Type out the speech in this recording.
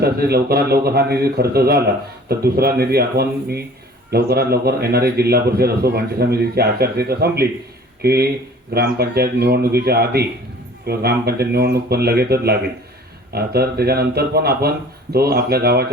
तसेच लवकरात लवकर हा निधी खर्च झाला तर दुसरा निधी आपण मी लवकरात लवकर येणारे जिल्हा परिषद असो, पंचायत समितीची आचारसंहिता संपली की ग्रामपंचायत निवडणुकीच्या आधी किंवा ग्रामपंचायत निवडणूक पण लगेचच लागेल, तर त्याच्यानंतर पण आपण तो आपल्या गावाच्या.